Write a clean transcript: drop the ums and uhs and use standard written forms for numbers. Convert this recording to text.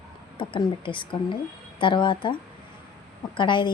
పక్కన పెట్టేసుకోండి. తర్వాత ఒక కడాయి.